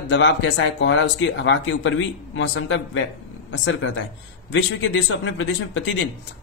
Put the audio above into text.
दबाव कैसा है, कोहरा, उसकी हवा के ऊपर भी मौसम का असर करता है। विश्व के देशों अपने प्रदेश में प्रतिदिन।